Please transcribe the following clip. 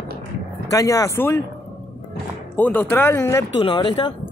Caña azul, Punta Austral, Neptuno, ahora está.